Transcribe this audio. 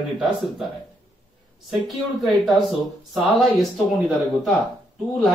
Creditors ಇರ್ತಾರೆ. Secured creditors ಸಾಲ ಎಷ್ಟು ತಗೊಂಡಿದ್ದಾರೆ ಗೊತ್ತಾ? 2.